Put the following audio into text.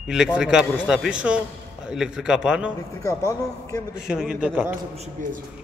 Ηλεκτρικά μπροστά πίσω, ηλεκτρικά πάνω. Ηλεκτρικά πάνω και με το χειροκίνητο κατεβάζει που συμπιέζει.